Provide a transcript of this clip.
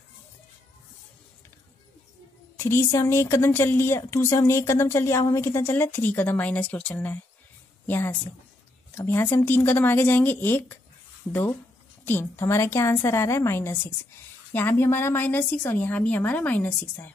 3 से हमने एक कदम चल लिया, 2 से हमने एक कदम चल लिया, अब हमें कितना चलना है, 3 कदम माइनस की ओर चलना है यहाँ से। तो अब यहाँ से हम 3 कदम आगे जाएंगे, 1 2 3, तो हमारा क्या आंसर आ रहा है -6। यहाँ भी हमारा -6 और यहाँ भी हमारा -6 आया।